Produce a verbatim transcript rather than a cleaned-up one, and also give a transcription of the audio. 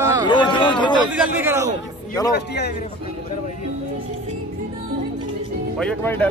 जरूर जरूर जरूर, जल्दी जल्दी कराओ। चलो भाई एक बार।